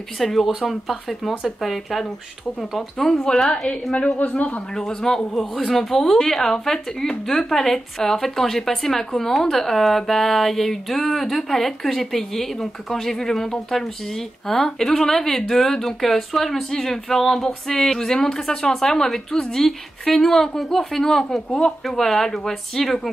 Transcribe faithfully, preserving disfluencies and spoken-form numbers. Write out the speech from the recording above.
Et puis ça lui ressemble parfaitement cette palette là, donc je suis trop contente. Donc voilà, et malheureusement, enfin malheureusement ou heureusement pour vous, j'ai en fait eu deux palettes. Euh, en fait quand j'ai passé ma commande, euh, bah il y a eu deux, deux palettes que j'ai payées. Donc quand j'ai vu le montant total, je me suis dit hein. Et donc j'en avais deux, donc euh, soit je me suis dit je vais me faire rembourser. Je vous ai montré ça sur Instagram, on m'avait tous dit fais-nous un concours, fais-nous un concours. Le voilà, le voici le concours.